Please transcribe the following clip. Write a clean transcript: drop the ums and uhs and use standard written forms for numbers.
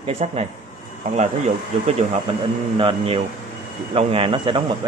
Cái sắt này, hoặc là thí dụ cái trường hợp mình in nền nhiều, lâu ngày nó sẽ đóng mực.